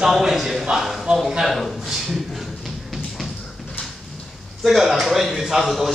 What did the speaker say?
刀未剪版啊，帮我们看很无趣。这个 Lagrange 差值多。